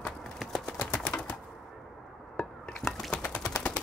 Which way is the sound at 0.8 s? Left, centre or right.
Left.